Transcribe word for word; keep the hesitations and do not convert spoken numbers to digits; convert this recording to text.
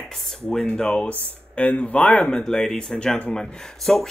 X Windows environment, ladies and gentlemen. So